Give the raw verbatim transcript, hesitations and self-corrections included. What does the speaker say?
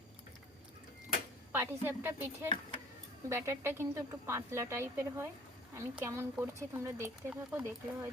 পাটিসাপটা পিঠের ব্যাটারটা কিন্তু একটু পাতলা টাইপের হয়। আমি কেমন করছি তোমরা দেখতে থাকো, দেখলে হয়।